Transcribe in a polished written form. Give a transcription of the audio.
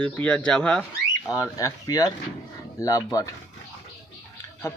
2 pair Java আর 1 pair lovebird. সব।